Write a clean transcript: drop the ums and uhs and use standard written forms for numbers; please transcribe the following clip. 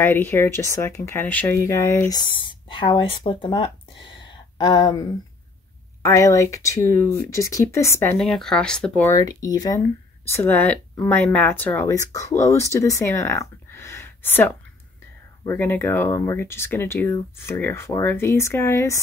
Here, just so I can kind of show you guys how I split them up. I like to just keep the spending across the board even so that my mats are always close to the same amount. So we're gonna go and we're just gonna do 3 or 4 of these guys.